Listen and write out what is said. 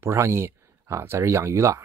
不让你啊在这养鱼了。